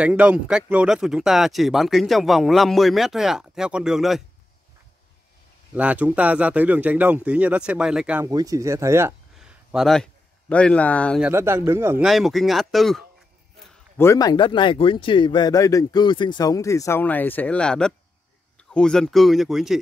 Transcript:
Chánh Đông, cách lô đất của chúng ta chỉ bán kính trong vòng 50 m thôi ạ. Theo con đường đây là chúng ta ra tới đường Chánh Đông, tí nhà đất sẽ bay lai cam, quý anh chị sẽ thấy ạ. Và đây là nhà đất đang đứng ở ngay một cái ngã tư. Với mảnh đất này quý anh chị về đây định cư sinh sống thì sau này sẽ là đất khu dân cư nha quý anh chị.